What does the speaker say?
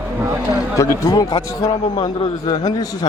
저기 두 분 같이 손 한 번만 흔들어 주세요. 현진 씨 잘.